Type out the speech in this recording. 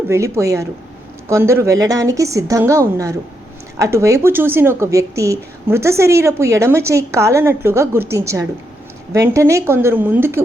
వెళ్ళిపోయారు. కొందరు వెళ్ళడానికి సిద్ధంగా ఉన్నారు. అటువైపు చూసిన ఒక వ్యక్తి మృత శరీరపు ఎడమ చేయి కాలనట్లుగా గుర్తించాడు. వెంటనే కొందరు ముందుకు.